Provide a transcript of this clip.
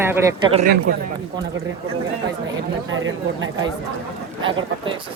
माझ्याकडे एकट्याकडे रेनकोट आहे, बाकी कोणाकडे रेनकोट वगैरे काहीच नाही. हेल्मेट नाही, रेनकोट नाही, काहीच नाही. माझ्याकडे फक्त.